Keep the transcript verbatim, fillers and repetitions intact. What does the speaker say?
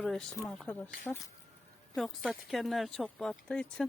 Uğraştım arkadaşlar. Yoksa tikenler çok battığı için.